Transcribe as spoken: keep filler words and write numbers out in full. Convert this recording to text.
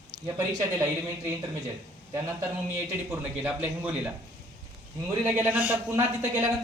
या परीक्षा दिल्या, एलिमेंटरी, इंटरमिजिएट. त्यानंतर मग मी A T D पूर्ण केली आपल्या हिंगोलीला. हिंगोलीला गेल्यानंतर पुन्हा तिथं गेल्यानंतर.